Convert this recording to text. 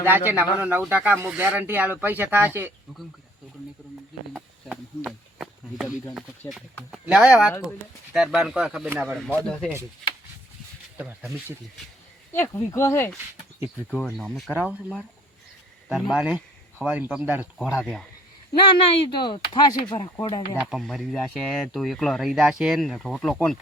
જાશે 99% હું ગેરંટી આલું, પૈસા થાશે. લે હવે વાત કહું, તાર બાન કોઈ ખબર ના પડે, મોદો છે રે. તમારે તમે કેટલી? એક વીઘો છે. એક વીઘો નામે કરાવો છે મારે. તાર બાને હવારી પમદાર ઘોડા દેવા. ના ના, એ તો થાશે પર ઘોડા દે. પણ મરી જશે તો એકલો રહી જશે ને રોટલો કોણ?